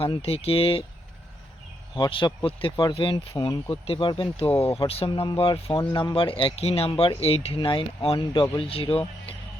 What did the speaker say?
ওখান থেকে হোয়াটসঅ্যাপ করতে পারবেন, ফোন করতে পারবেন। তো WhatsApp number, phone number একই নাম্বার, 89100।